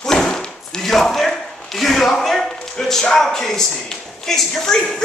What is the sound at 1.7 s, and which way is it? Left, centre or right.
Speech, centre.